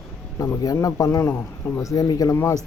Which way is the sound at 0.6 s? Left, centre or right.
Left.